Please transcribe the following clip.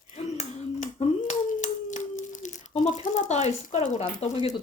어머, 편하다. 이 숟가락으로 안 떠먹여도.